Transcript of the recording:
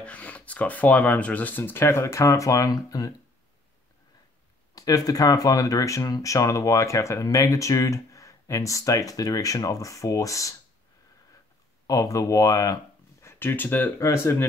It's got 5 ohms resistance. Calculate the current flowing, and if the current flowing in the direction shown on the wire, calculate the magnitude and state the direction of the force of the wire. Due to the